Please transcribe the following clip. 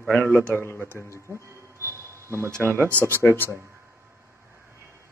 பயனுள்ள தகவல்களை தெரிஞ்சுக்க நம்ம சேனலை சப்ஸ்கிரைப் செய்யுங்க.